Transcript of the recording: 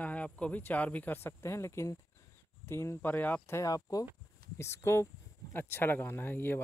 है आपको भी 4 भी कर सकते हैं, लेकिन 3 पर्याप्त है आपको। इसको अच्छा लगाना है ये।